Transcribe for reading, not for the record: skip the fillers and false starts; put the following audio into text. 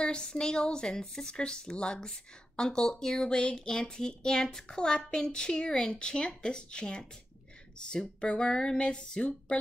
Snails and Sister Slugs, Uncle Earwig, Auntie Ant, clap and cheer and chant this chant. Superworm is super.